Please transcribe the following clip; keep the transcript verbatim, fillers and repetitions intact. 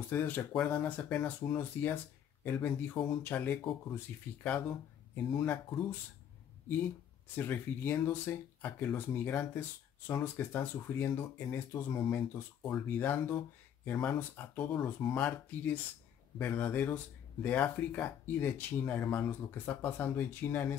Ustedes recuerdan, hace apenas unos días, él bendijo un chaleco crucificado en una cruz y se refiriéndose a que los migrantes son los que están sufriendo en estos momentos, olvidando, hermanos, a todos los mártires verdaderos de África y de China, hermanos, lo que está pasando en China en